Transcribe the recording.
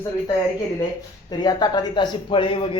सगळी तयारी केलेली आहे. तर या ताटात इथं अशी फळे वगैरे.